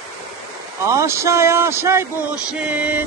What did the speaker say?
আশায় আশায় বসে।